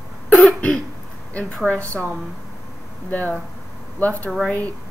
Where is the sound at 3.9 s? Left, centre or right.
Left.